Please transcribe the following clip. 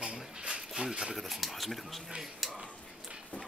をね、こういう食べ方するの初めてかもしれない。